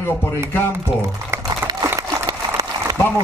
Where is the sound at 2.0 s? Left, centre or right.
Right.